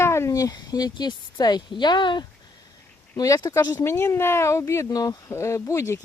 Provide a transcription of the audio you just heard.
Реальні якісь цей. Я, ну, як то кажуть, мені не обідно будь-які.